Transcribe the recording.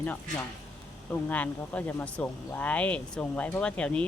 เนาะพี่น้อง โรงงานเขาก็จะมาส่งไว้ ส่งไว้ เพราะว่าแถวนี้